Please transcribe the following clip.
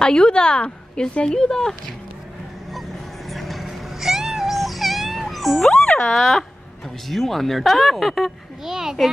Ayuda! You say ayuda. Buddha! That was you on there too. Yeah.